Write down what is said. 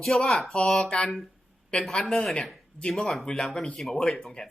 เชื่อว่าพอการเป็น partner เนี่ยจริงเมื่อก่อนบุรีรัมย์ก็มีคิงพาวเวอร์อยู่ตรงแขน